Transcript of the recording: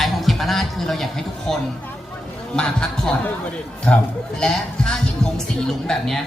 ของเขมราฐคือเราอยากให้ทุกคน มาพักผ่อน ครับ และถ้าเห็นธงสีลุงแบบเนี้ย